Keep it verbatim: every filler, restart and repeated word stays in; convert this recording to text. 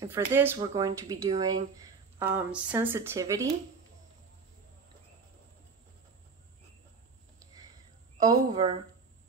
And for this, we're going to be doing um, sensitivity over